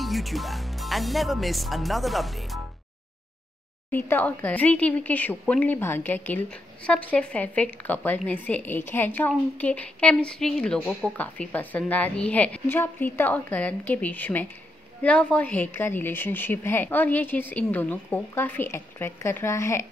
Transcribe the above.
YouTube app and never miss another update. Preeta और करण ज़ी TV के show Kundali Bhagya के सबसे फेवरेट कपल में से एक है, जहां उनके केमिस्ट्री लोगों को काफ़ी पसंद आ रही है। जहां प्रीता और करण के बीच में लव और हेट का रिलेशनशिप है और ये चीज़ इन दोनों को काफ़ी अट्रैक्ट कर रहा है।